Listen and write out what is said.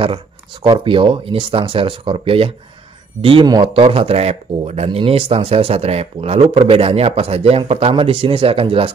Scorpio, ini stang ser Scorpio ya, di motor Satria FU, dan ini stang ser Satria FU. Lalu perbedaannya apa saja? Yang pertama di sini saya akan jelaskan.